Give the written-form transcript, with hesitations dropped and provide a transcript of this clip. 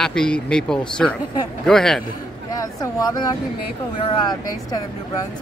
Happy Maple Syrup. Go ahead. Yeah, so Wabanaki Maple, we're based out of New Brunswick.